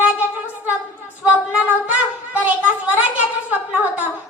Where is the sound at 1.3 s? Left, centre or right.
Right.